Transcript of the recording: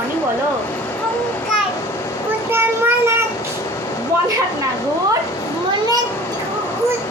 Morning বলো। বলার না, গুড।